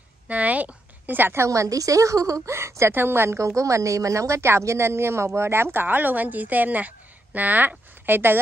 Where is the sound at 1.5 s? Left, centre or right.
Right.